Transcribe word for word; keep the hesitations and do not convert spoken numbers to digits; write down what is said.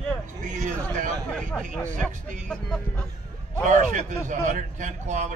Speed is down to eighteen sixty. Starship is a hundred and ten kilometers.